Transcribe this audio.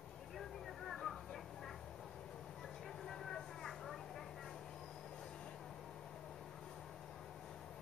2両目のドアも開きます。お近くのドアからお降りください。